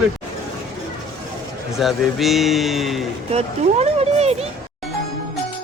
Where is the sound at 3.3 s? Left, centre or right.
Centre.